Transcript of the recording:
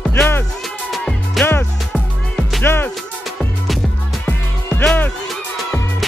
Yes. Yes. Yes. Yes.